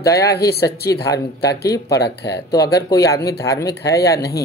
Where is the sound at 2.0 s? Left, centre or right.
Left.